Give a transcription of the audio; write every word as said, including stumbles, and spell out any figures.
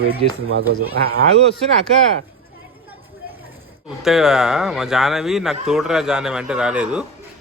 Wait చేస్తుంది మాకోసం. ఆ, ఆగు, వస్తున్నా అక్క. ఉత్తగా మా జానవి నాకు తోడురా జానవి అంటే రాలేదు.